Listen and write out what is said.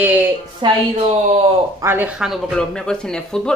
Se ha ido alejando porque los miércoles tiene fútbol.